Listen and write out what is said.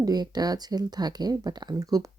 দুই একটা সেল থাকে, বাট আমি খুব